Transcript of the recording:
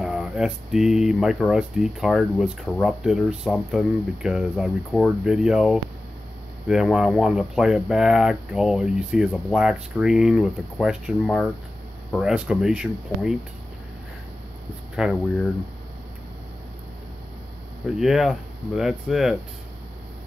SD, micro SD card was corrupted or something, because I record video. Then when I wanted to play it back, all you see is a black screen with a question mark or exclamation point. It's kind of weird. But yeah, that's it.